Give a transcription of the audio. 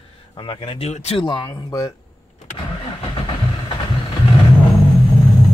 I'm not going to do it too long, but.